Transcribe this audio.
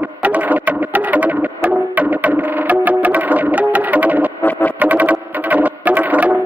(no speech)